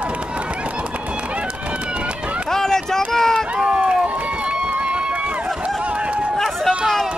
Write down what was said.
¡Dale, chamaco! ¡Ese palo!